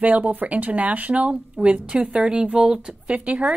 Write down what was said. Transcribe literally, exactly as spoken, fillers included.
Available for international with two thirty volt fifty hertz.